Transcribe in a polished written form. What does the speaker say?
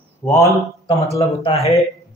Wall का मतलब होता है।